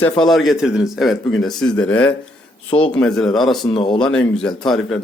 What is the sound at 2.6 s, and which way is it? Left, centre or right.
Speech, left.